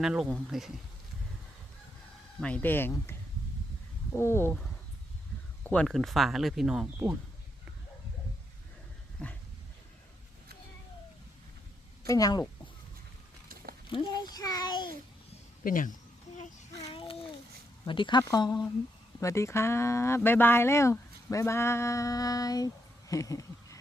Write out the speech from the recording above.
นั่นลงเลย ไหมแดง โอ้ ควรขึ้นฝาเลยพี่น้องปูน เป็นหยังลูก ไม่ใช่ เป็นหยัง ไม่ใช่ สวัสดีครับก่อนสวัสดีครับบ๊ายบายเร็วบ๊ายบาย